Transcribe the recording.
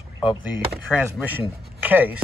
of the transmission case.